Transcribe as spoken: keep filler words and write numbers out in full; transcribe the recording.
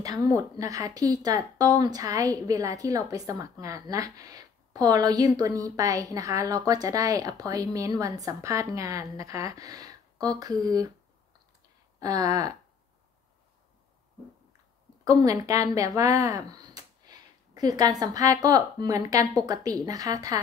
ทั้งหมดนะคะที่จะต้องใช้เวลาที่เราไปสมัครงานนะ พอเรายื่นตัวนี้ไปนะคะ เราก็จะได้ appointment วันสัมภาษณ์งานนะคะ ก็คือ เอ่อ ก็เหมือนกันแบบว่า คือการสัมภาษณ์ก็เหมือนกันปกตินะคะ